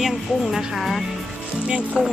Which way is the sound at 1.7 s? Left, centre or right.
Right.